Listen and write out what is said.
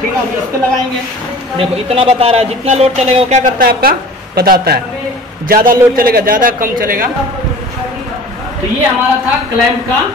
ठीक है, अभी इस पर लगाएंगे, देखो इतना बता रहा है, जितना लोड चलेगा वो क्या करता है आपका बताता है, ज़्यादा लोड चलेगा, ज़्यादा कम चलेगा। तो ये हमारा था क्लैंप का।